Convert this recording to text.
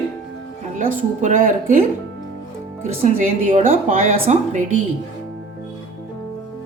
நல்லா சூப்பராக இருக்குது. கிருஷ்ண ஜெயந்தியோட பாயாசம் ரெடி.